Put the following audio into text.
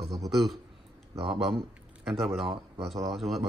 Dòng thứ tư. Đó, bấm enter vào đó và sau đó chúng ta bấm.